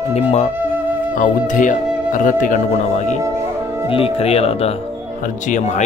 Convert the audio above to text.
ನಿಮ್ಮ ಹುದ್ದೆಯ ಅರ್ಹತೆಗೆ ಅನುಗುಣವಾಗಿ ಇಲ್ಲಿ ಕರೆಯಲಾದ ಅರ್ಜಿಯ ಮಾಹಿತಿ.